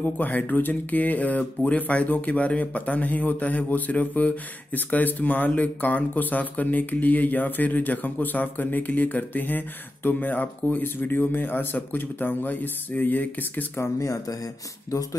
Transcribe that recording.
लोगों को हाइड्रोजन के पूरे फ़ायदों के बारे में पता नहीं होता है, वो सिर्फ इसका इस्तेमाल कान को साफ़ करने के लिए या फिर जख्म को साफ़ करने के लिए करते हैं। तो मैं आपको इस वीडियो में आज सब कुछ बताऊंगा ये किस किस काम में आता है। दोस्तों।